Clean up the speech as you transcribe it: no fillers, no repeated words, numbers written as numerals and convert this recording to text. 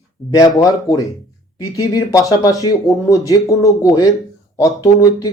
ব্যবহার করে পৃথিবীর পাশাপাশি অন্য যে কোনো গ্রহের অর্থনৈতিক।